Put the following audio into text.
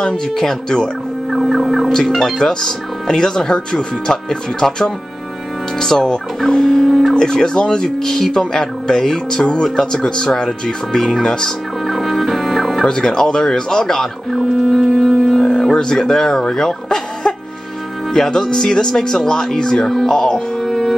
You can't do it. See, like this, and he doesn't hurt you if you touch him. So, as long as you keep him at bay too, that's a good strategy for beating this. Where's he going? Oh, there he is. Oh god. Where's he get? There we go. Yeah, see, this makes it a lot easier. Uh-oh.